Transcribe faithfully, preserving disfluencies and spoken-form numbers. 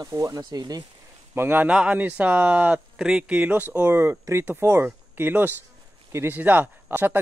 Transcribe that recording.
Nakuha na sili. Mga naa ni sa three kilos or three to four kilos. Kini siya. Sa.